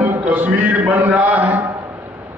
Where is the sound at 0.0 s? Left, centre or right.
Right.